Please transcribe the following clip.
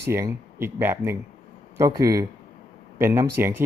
สียงอีกแบบหนึ่ง ก็คือ เป็นน้ำเสียงที่